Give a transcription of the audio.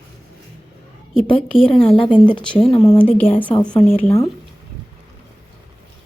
இப்போ கீரை நல்லா வெந்துருச்சு. நம்ம வந்து கேஸ் ஆஃப் பண்ணிடலாம்.